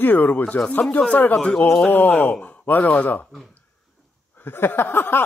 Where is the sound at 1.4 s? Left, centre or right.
Centre.